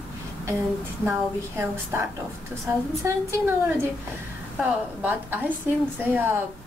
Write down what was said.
And now we have start of 2017 already, but I think they are.